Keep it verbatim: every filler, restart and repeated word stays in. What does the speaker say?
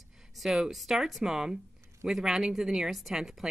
So start small with rounding to the nearest tenth.